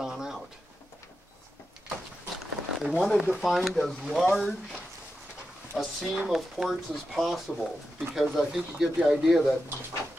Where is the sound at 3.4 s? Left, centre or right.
Centre.